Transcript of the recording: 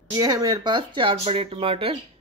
ये है मेरे पास 4 बड़े टमाटर।